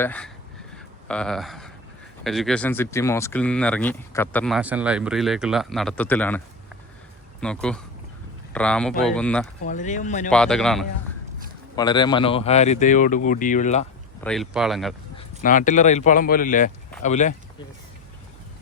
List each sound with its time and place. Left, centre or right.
0.0 s speech: centre
7.4 s speech: centre
9.6 s speech: centre
10.2 s speech: centre
14.3 s speech: centre
15.1 s speech: centre